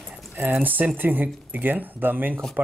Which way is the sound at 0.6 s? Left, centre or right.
Right.